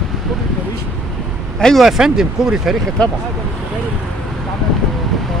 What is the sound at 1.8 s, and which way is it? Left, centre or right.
Speech, centre.